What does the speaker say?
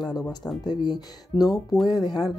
Bastante bien. No puede dejar.